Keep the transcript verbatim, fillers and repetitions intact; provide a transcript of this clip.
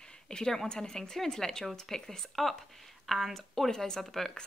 If you don't want anything too intellectual, to pick this up and all of those other books.